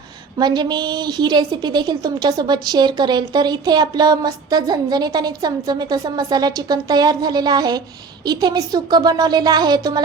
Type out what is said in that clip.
म्हणजे मी ही रेसिपी देखील तुमच्यासोबत शेअर करेल. तर इथे आपलं मस्त झणझणीत आणि चमचमीत असं मसाला चिकन तयार झालेलं आहे. इथे मी सुकं बनवलेलं आहे. तुम्हाला.